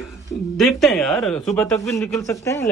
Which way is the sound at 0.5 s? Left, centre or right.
Centre.